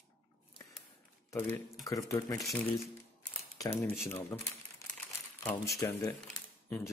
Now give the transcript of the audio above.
Tabi kırıp dökmek için değil, kendim için aldım. Almışken de.